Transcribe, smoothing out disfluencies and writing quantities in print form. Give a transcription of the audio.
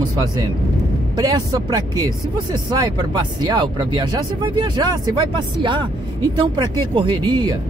Fazendo? Pressa para quê? Se você sai para passear ou para viajar, você vai viajar, você vai passear. Então para que correria?